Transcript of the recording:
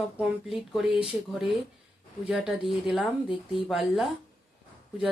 সব কমপ্লিট করে এসে ঘরে পূজাটা দিয়ে দিলাম, দেখতেই পারলা। পূজা।